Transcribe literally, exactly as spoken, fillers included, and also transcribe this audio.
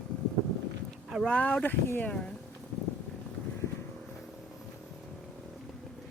Around here.